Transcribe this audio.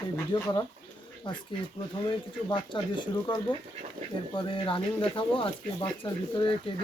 এই ভিডিও করা। আজকে প্রথমে কিছু বাচ্চা দিয়ে শুরু করব, এরপরে রানিং দেখাবো। আজকে বাচ্চার ভিতরে টেডি।